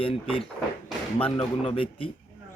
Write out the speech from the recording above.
বিএনপির মান্যগণ্য ব্যক্তি।